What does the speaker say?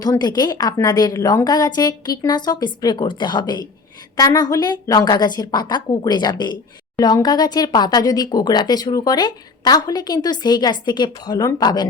প্রথম থেকেই আপনাদের লঙ্কা গাছে কীটনাশক স্প্রে করতে হবে, তা না হলে লঙ্কা গাছের পাতা কুঁকড়ে যাবে। লঙ্কা গাছের পাতা যদি কুঁকড়াতে শুরু করে তাহলে কিন্তু সেই গাছ থেকে ফলন পাবেন।